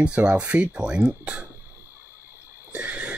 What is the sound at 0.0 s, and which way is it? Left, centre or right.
Speech, centre.